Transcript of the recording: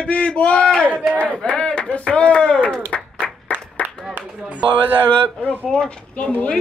B, boy! Yes, sir! What was that? I go 4.